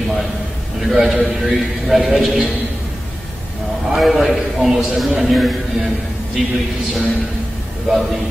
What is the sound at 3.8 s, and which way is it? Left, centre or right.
A man's voice, centre.